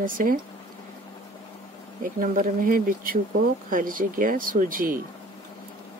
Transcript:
से एक नंबर में है बिच्छू को खाली जगह सूझी।